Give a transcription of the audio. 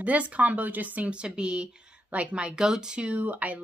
This combo just seems to be like my go-to. I